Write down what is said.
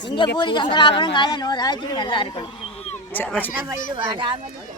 Singapore Chandrapuram காலை 100 ஆயிரத்துக்கு நல்லா இருக்கணும். சரி, வச்சுக்கோ. மயில் வாடாமல்.